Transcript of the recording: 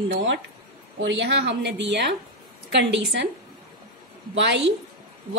not, और यहाँ हमने दिया कंडीशन y